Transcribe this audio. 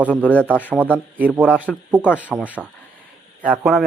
পচন ধরে যায় তার সমাধান। এরপর আসেন পোকার সমস্যা। এখন আমি